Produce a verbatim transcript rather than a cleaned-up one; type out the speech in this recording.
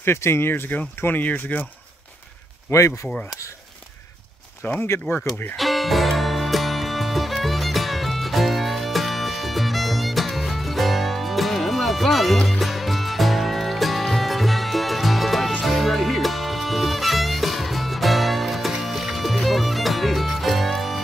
fifteen years ago, twenty years ago, way before us. So I'm gonna get to work over here. I'm not finding it. Pipe should be right here. Be hard to find either.